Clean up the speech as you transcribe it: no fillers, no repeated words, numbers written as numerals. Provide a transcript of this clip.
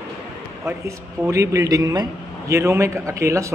और इस पूरी बिल्डिंग में ये रूम एक अकेला।